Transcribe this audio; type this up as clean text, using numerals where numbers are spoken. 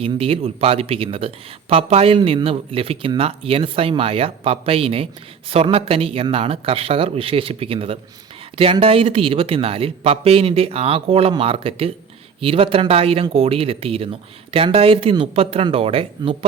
ഇന്ത്യയിൽ ഉൽപ്പാദിപ്പിക്കുന്നത്. പപ്പായയിൽ നിന്ന് ലഭിക്കുന്ന എൻസൈമായ പപ്പൈനെ സ്വർണ്ണക്കനി എന്നാണ് കർഷകർ വിശേഷിപ്പിക്കുന്നത്. 2024 പപ്പൈനിന്റെ ആഗോള മാർക്കറ്റ് 22,000 കോടിയിലെത്തിയിരുന്നു. 2032ഓടെ.